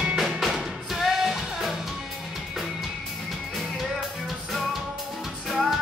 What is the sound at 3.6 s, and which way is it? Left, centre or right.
Music, centre.